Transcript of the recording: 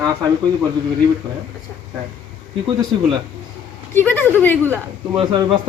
আচ্ছা, আমি কইতে পারছি, তুমি রিপিট করে। আচ্ছা। হ্যাঁ, কি কইতেছো এগুলা? কি কইতেছো তুমি এগুলা? তোমার সাথে আমি বাঁচতে।